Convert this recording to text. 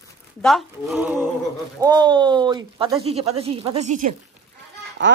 Да? Ой, подождите, подождите, подождите.